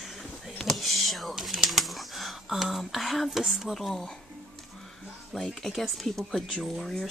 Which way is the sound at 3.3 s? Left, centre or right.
Centre.